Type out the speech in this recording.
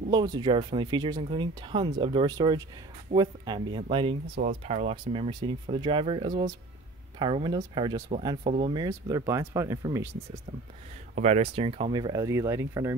Loads of driver-friendly features, including tons of door storage with ambient lighting, as well as power locks and memory seating for the driver, as well as power windows, power adjustable and foldable mirrors with our blind spot information system. Over at our steering column, we have our LED lighting for our